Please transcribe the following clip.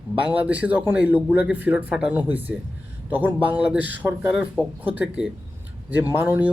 বাংলাদেশে যখন এই লোকগুলোকে ফেরত পাঠানো হয়েছে, তখন বাংলাদেশ সরকারের পক্ষ থেকে যে মাননীয়